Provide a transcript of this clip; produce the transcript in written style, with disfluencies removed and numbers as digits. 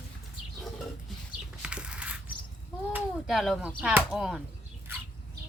โอ้เจ้าเราหมกข้าวอ่อน